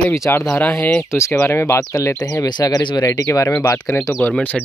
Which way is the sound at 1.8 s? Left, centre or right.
Left.